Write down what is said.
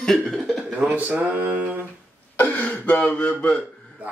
You know what I'm saying? Nah, man, but.